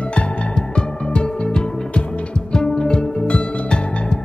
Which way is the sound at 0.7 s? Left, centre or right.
Left.